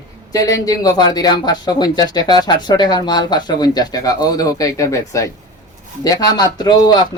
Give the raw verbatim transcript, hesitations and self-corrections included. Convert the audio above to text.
Challenging offer দিলাম পাঁচশো পঞ্চাশ টাকা, সাতশো টাকার মাল পাঁচশো পঞ্চাশ টাকা। ও দেখো, একটা ব্যাক সাইড দেখা মাত্রও। আপনার।